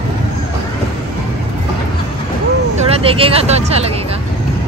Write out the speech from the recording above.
थोड़ा देखेगा तो अच्छा लगेगा।